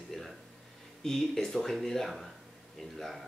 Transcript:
Y esto generaba en la